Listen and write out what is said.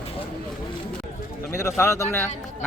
તો મિત્રો, ચાલો તમને.